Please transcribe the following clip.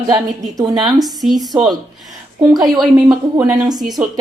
Gamit dito ng sea salt. Kung kayo ay may makukuha ng sea salt,